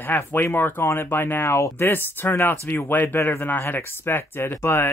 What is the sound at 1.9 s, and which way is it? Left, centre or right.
Speech, left.